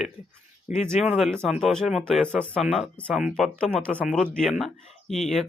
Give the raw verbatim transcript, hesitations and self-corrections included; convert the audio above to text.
ಈ ಜೀವನದಲ್ಲಿ ಸಂತೋಷ ಮತ್ತು ಯಶಸ್ಸನ್ನು, ಸಂಪತ್ತು ಮತ್ತು ಸಮೃದ್ಧಿಯನ್ನು ಈ.